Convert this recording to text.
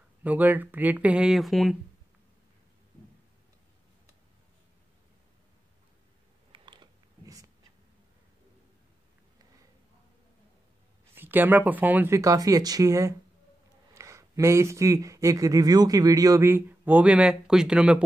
Nougat rate पे है ये फ़ोन। इसकी कैमरा परफॉर्मेंस भी काफ़ी अच्छी है। मैं इसकी एक रिव्यू की वीडियो भी, वो भी मैं कुछ दिनों में।